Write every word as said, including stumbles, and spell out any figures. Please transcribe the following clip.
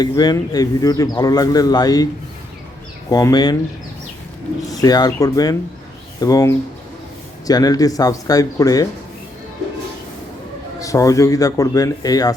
দেখবেন। এই ভিডিওটি ভালো লাগলে like, comment, share করবেন এবং চ্যানেলটি সাবস্ক্রাইব করে সহযোগিতা করবেন এই।